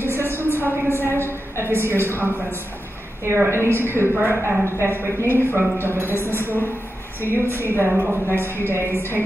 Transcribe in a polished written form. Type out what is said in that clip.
Assistants helping us out at this year's conference. They are Anita Cooper and Beth Whitney from Dublin Business School. So you'll see them over the next few days. Take